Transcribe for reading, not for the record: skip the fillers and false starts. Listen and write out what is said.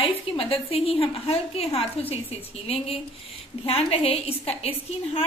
Knife की मदद से ही हम हल्के हाथों से इसे छीलेंगे। ध्यान रहे इसका स्किन हार्ड।